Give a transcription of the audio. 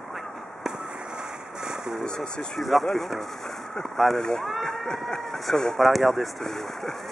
On est censé suivre la balle, non? Ah mais bon, ça, ils vont pas la regarder cette vidéo.